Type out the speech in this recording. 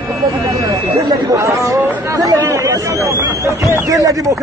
ድል ለዲሞክራሲ! ድል ለዲሞክራሲ! ድል ለዲሞክራሲ!